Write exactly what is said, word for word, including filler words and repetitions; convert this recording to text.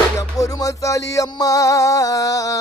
என் பொறுமசாலி அம்மா.